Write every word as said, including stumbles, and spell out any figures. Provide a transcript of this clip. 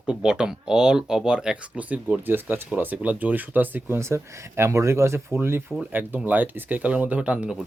To bottom all over exclusive gorgeous কাজ করা আছে। এগুলো জরি সুতার সিকোয়েন্সের এমব্রয়ডারি করা আছে, ফুললি ফুল, একদম লাইট স্কাই কালারের মধ্যে হবে, টান উপর।